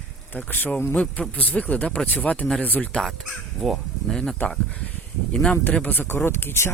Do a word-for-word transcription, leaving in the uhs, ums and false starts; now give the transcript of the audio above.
Так що ми пр- звикли, да, працювати на результат. Во, наверное, так. І нам треба за короткий час.